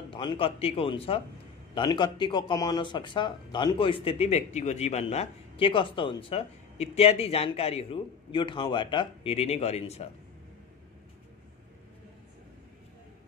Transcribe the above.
धन कतिको हुन्छ, धन कतिको कमाउन सक्छ, धनको स्थिति व्यक्तिको जीवनमा के कस्तो हुन्छ इत्यादि जानकारीहरू यो ठाउँबाट हेरिने गरिन्छ।